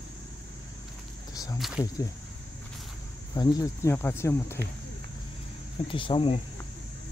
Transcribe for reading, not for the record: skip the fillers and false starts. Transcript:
Thì sao một thể chứ? Và như nhà cả xe một thể. Thì sao một.